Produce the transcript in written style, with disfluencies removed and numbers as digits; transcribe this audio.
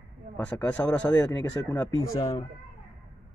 Para sacar esa abrazadera tiene que ser con una pinza.